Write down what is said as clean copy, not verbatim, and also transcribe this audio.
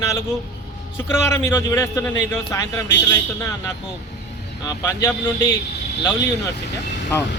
4 శుక్రవారం ఈరోజు విడేస్తున్నా. నేను ఈరోజు సాయంత్రం రిటర్న్ అవుతున్నా. నాకు పంజాబ్ నుండి లవ్లీ యూనివర్సిటీ.